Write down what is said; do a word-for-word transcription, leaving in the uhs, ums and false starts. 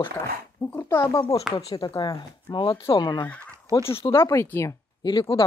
Ну, крутая бабошка вообще такая. Молодцом она. Хочешь туда пойти? Или куда?